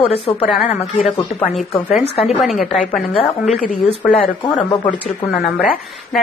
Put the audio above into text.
ஒரு சூப்பரான நம்ம கீரை கூட்டு பண்ணியிருக்கோம் ஃப்ரெண்ட்ஸ். கண்டிப்பா நீங்க ட்ரை பண்ணுங்க. உங்களுக்கு இது யூஸ்ஃபுல்லா இருக்கும், ரொம்ப பிடிச்சிருக்கும்னு நான் நம்புறேன்.